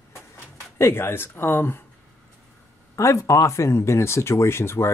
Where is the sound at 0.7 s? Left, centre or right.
Left.